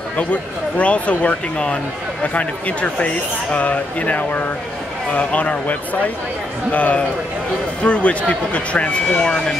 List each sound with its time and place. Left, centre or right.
0.2 s speech: left